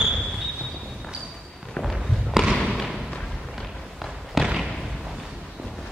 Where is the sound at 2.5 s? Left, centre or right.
Centre.